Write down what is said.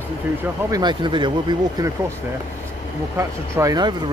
In future, I'll be making a video. We'll be walking across there and we'll catch a train over the